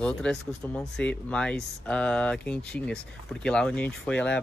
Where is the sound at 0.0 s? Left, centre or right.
Centre.